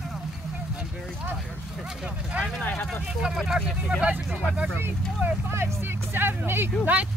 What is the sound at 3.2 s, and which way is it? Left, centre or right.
Speech, centre.